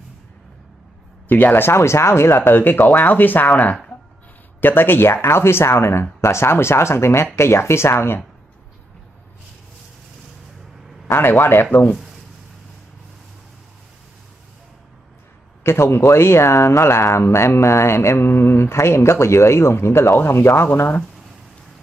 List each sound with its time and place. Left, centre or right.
1.3 s speech: left
1.8 s speech: left
2.5 s speech: left
4.6 s speech: left
11.1 s speech: left
15.6 s speech: left
20.2 s speech: left